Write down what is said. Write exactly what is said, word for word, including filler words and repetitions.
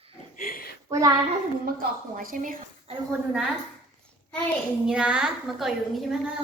เวลาถ้าสมมติมาเกาะหัวใช่ไหมคะอ่ะทุกคนดูนะ ให้อย่างนี้นะ มาเกาะอยู่อย่างนี้ใช่ไหมคะ